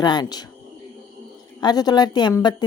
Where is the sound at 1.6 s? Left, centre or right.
Centre.